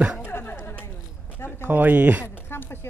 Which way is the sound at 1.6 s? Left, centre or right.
Right.